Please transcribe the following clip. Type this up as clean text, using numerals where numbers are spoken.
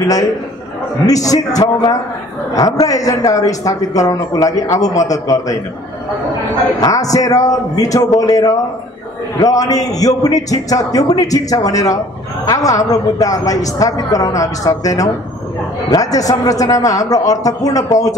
हामीलाई निश्चित ठाउँमा हाम्रा एजेन्डाहरू स्थापित गराउनको लागि अब मद्दत गर्दैन। हाँसेर मिठो बोलेर र अनि यो पनि ठिक छ त्यो पनि ठिक छ भनेर अब हाम्रो मुद्दाहरूलाई स्थापित गराउन हामी सक्दैनौँ। राज्य संरचनामा हाम्रो अर्थपूर्ण पहुँच।